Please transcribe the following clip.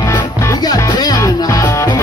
We got Jan in the house.